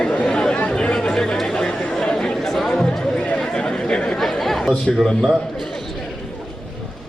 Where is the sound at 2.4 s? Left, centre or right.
Centre.